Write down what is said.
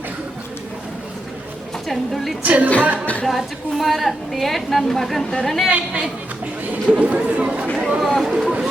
ಚಂದುಳ್ಳಿ ಚೆಲುವ ರಾಜಕುಮಾರ date ನನ್ನ ಮಗನ್ ತರನೇ ಐತೆ.